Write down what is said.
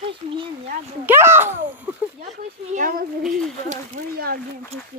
Push me in. Y'all go. Go! Y'all push me in. One of y'all getting pushed.